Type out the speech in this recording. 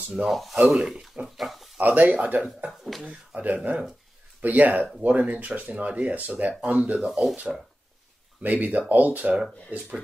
Not holy. Are they? I don't know. I don't know. But yeah, what an interesting idea. So they're under the altar. Maybe the altar is